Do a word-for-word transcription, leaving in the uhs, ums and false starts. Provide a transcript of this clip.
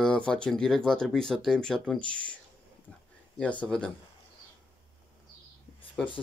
Facem direct, va trebui să tăiem și atunci ia să vedem. Sper să